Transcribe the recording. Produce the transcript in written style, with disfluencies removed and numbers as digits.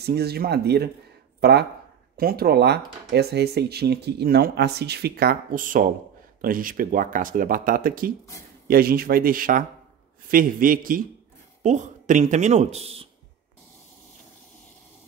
Cinzas de madeira para controlar essa receitinha aqui e não acidificar o solo. Então a gente pegou a casca da batata aqui e a gente vai deixar ferver aqui por 30 minutos.